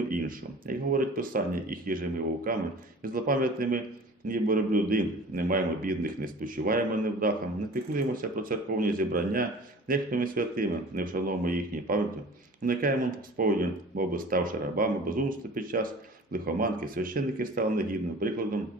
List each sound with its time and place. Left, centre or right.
0.1 s a man's voice: right